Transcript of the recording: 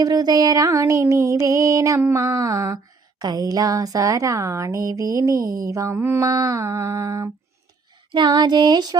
హృదయ రాణి నీవేనమ్మా, కైలాస రాణివి నీవమ్మా. రాజేశ్వరి.